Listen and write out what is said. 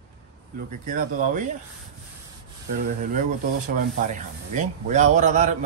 Lo que queda todavía, pero desde luego todo se va emparejando. Bien, voy ahora a dar.